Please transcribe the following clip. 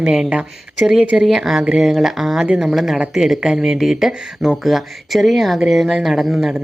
വേണ്ട. ചെറിയ ചെറിയ ആഗ്രഹങ്ങൾ ആദ്യം നമ്മൾ നടത്തിയെടുക്കാൻ വേണ്ടിയിട്ട് നോക്കുക. ചെറിയ ആഗ്രഹങ്ങൾ നടന്ന് നടന്ന്.